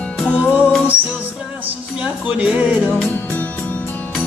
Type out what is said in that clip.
Os seus braços me acolheram.